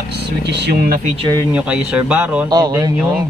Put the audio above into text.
Which is yung na-feature nyo kay Sir Baron, and then yung